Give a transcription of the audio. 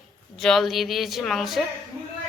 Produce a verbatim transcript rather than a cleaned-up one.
জল দিয়ে দিয়েছি মাংসে।